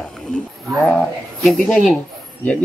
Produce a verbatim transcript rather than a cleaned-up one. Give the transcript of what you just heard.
Ya, intinya gini. Jadi.